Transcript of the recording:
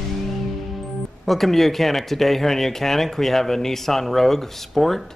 Welcome to YOUCanic. Today here in YOUCanic we have a Nissan Rogue Sport.